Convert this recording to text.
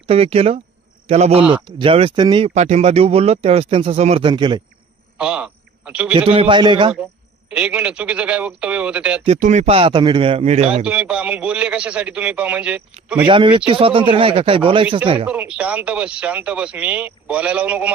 वक्तव्य केलं त्याला बोललो. ज्यावेळेस त्यांनी पाठिंबा देऊ बोललो, त्यावेळेस त्यांचं समर्थन केलंय. हा, आणि चुकीचं हे तुम्ही पाहिलंय का? काय वक्तव्य होतं? एक मिनिट, चुकीचं काय वक्तव्य होतं त्यात? ते तुम्ही पहा आता मीडियामध्ये. काय तुम्ही पहा, मग बोलले कशासाठी तुम्ही पहा म्हणजे? म्हणजे आम्ही व्यक्ती विचार करून स्वातंत्र्य नाही का? काही बोलायचंच नाही का? विचार करून, शांत बस, शांत बस, मी बोलायला लावू नको.